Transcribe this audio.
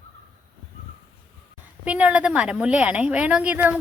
പിന്നെ ഉള്ളത് മരമുല്ലയാണ്. വേണമെങ്കിൽ ഇത് നമുക്ക്